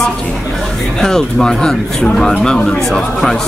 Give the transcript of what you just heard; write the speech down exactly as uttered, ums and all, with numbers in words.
Held my hand through my moments of crisis.